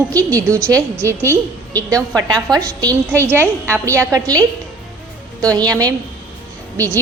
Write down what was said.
મૂકી દીધું છે, જેથી એકદમ ફટાફટ સ્ટીમ થઈ જાય આપણી આ કટલેટ. તો અહીંયા મેં બીજી